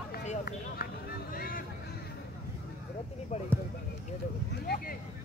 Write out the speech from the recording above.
जरूरत ही नहीं पड़ेगी। ये देखो।